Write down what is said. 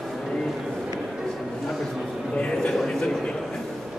Este es bonito, ¿eh?